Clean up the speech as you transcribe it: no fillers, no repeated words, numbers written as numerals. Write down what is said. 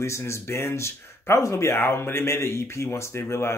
Releasing this binge. Probably was gonna be an album, but they made an EP once they realized.